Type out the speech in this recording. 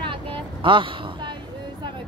Aha. Tutaj.